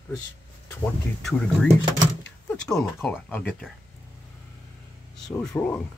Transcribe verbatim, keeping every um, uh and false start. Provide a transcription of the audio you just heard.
It's twenty-two degrees. Let's go look. Hold on. I'll get there. So it's wrong.